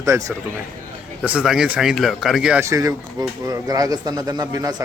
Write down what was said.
आहेत सर तुम्ही जसं सांगितलं, कारण की असे जे ग्राहक असताना त्यांना बिना.